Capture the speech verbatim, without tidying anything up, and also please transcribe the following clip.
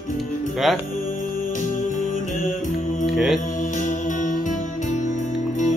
Okay. Okay.